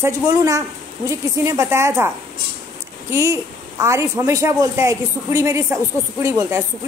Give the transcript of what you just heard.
सच बोलूँ ना, मुझे किसी ने बताया था कि आरिफ हमेशा बोलता है कि सुकड़ी मेरी, उसको सुकड़ी बोलता है, सुकड़ी।